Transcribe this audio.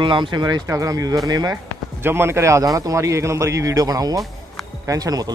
नाम से मेरा Instagram user name है, जब मन करे आ जाना, तुम्हारी एक नंबर की वीडियो बनाऊंगा, टेंशन मत।